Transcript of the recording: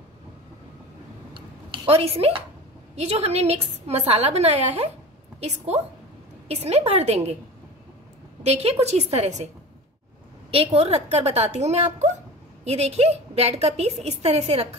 और इसमें ये जो हमने मिक्स मसाला बनाया है इसको इसमें भर देंगे। देखिए कुछ इस तरह से। एक और रखकर बताती हूँ मैं आपको। ये देखिए ब्रेड का पीस इस तरह से रखा।